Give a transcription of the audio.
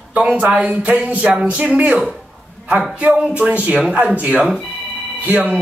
当在天上神庙，合将尊成案情，行。